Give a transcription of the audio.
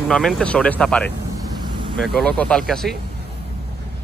Mismamente sobre esta pared. Me coloco tal que así.